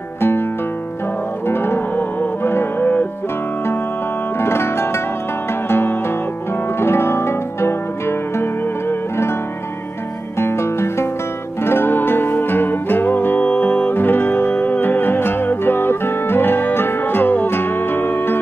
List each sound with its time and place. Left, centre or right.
0.2 s music: left
1.5 s music: left
2.8 s music: left
4.4 s music: left
10.4 s music: left
11.6 s music: left